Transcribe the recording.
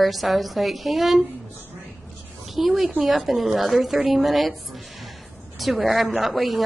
So I was like, hey, hun, can you wake me up in another 30 minutes to where I'm not waking